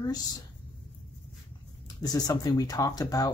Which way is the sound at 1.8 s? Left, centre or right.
Centre.